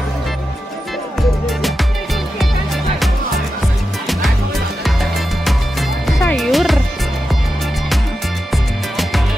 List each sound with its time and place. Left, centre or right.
4.8 s music: centre